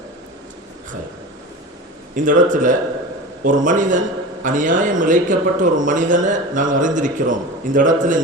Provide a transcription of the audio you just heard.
இந்த இடத்துல ஒரு மனிதன் அநியாயம் இழைக்கப்பட்ட ஒரு மனிதனை நாங்கள் அறிந்திருக்கிறோம். இந்த இடத்துல.